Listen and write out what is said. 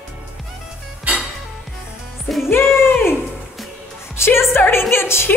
Say yay! She is starting to cheer.